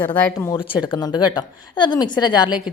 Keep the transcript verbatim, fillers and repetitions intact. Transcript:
ചെറുതായിട്ട് മുറിച്ചെടുക്കുന്നുണ്ട് കേട്ടോ. എന്നിട്ട് മിക്സിയുടെ ജാറിലേക്ക്.